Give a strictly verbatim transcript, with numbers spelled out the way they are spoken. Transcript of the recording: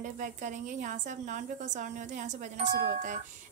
Back करेंगे। यहाँ से अब नाउन पे कोई साउंड नहीं होता, यहाँ से बजना शुरू होता है।